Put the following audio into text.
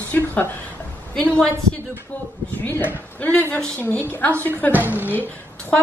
Sucre, une moitié de pot d'huile, une levure chimique, un sucre vanillé, 3